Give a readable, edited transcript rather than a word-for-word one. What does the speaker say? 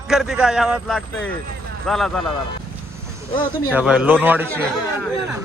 करते का यावाच लागतंय. चला चला चला. बाई लोणवाडीची.